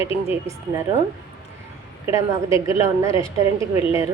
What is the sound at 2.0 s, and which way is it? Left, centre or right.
A woman's voice, centre.